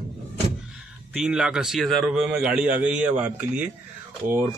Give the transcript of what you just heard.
3,80,000 रुपये में गाड़ी आ गई है अब आपके लिए। और।